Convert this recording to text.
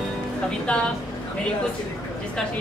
कविता मेरी कुछ जिसका।